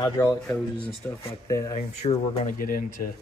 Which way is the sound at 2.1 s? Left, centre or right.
Left.